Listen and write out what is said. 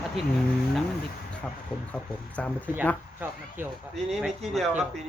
อาทิตย์ 3 อาทิตย์ ครับผมครับผม3 อาทิตย์เนาะ ชอบมาเที่ยวก็ ปีนี้มีที่เดียวครับปี